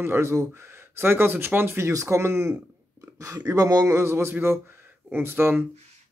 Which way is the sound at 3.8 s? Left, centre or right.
Right.